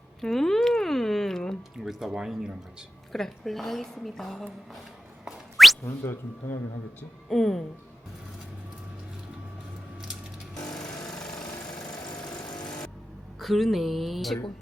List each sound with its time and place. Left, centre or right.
0.2 s a sound: centre
1.8 s speech: centre
3.1 s a woman's voice: centre
5.2 s a sound: centre
5.8 s speech: left
7.3 s a woman's voice: centre
10.7 s lawn mower: centre
12.2 s vehicle: centre
12.5 s vehicle: left
13.4 s a woman's voice: centre